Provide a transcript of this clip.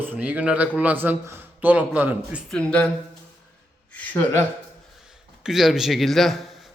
Olsun. İyi günlerde kullansın. Dolapların üstünden şöyle güzel bir şekilde.